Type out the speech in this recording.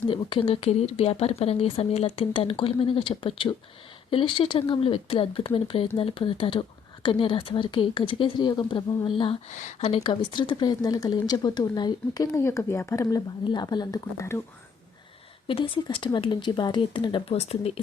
ముఖ్యంగా కెరీర్, వ్యాపార పరంగా ఈ సమయంలో అత్యంత అనుకూలమైనగా చెప్పొచ్చు. రియల్ ఎస్టేట్ రంగంలో వ్యక్తులు అద్భుతమైన ప్రయోజనాలు పొందుతారు. కన్యా రాశి వారికి గజకేసరి యోగం ప్రభావం వల్ల అనేక విస్తృత ప్రయోజనాలు కలిగించబోతూ ఉన్నాయి. ముఖ్యంగా ఈ యొక్క వ్యాపారంలో భారీ లాభాలు అందుకుంటారు. విదేశీ కస్టమర్ల నుంచి భారీ ఎత్తున డబ్బు వస్తుంది.